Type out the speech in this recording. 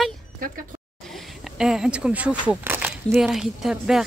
عندكم شوفوا اللي راهي.